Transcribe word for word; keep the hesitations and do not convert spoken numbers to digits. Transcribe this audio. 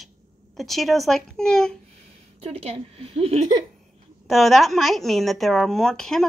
The Cheeto's like, nah. Do it again. Though that might mean that there are more chemicals.